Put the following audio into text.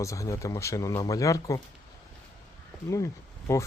Заганяти машину на малярку. Ну і по